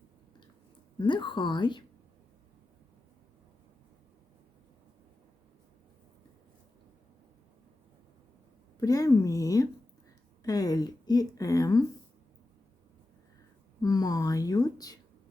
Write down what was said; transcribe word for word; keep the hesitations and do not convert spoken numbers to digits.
Нехай прямі L і М мають.